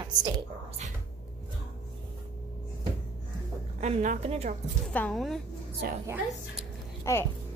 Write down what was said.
Upstairs. I'm not gonna drop the phone, so yeah. Okay.